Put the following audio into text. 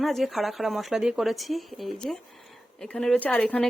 আজকে খাড়া খাড়া মশলা দিয়ে করেছি। এই যে এখানে রয়েছে, আর এখানে।